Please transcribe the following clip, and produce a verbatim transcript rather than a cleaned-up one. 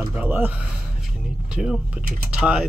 Umbrella if you need to. Put your tie.